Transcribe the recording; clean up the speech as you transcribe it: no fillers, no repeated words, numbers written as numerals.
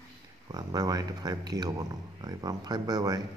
1 by y into 5 কি হ'বনো? আমি পাম 5 বাই ৱাই।